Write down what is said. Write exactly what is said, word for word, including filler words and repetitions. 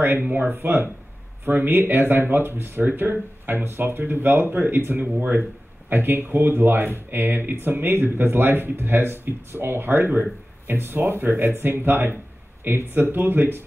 And more fun. For me, as I'm not a researcher, I'm a software developer, it's a new world. I can code life, and it's amazing because life, it has its own hardware and software at the same time. And it's a totally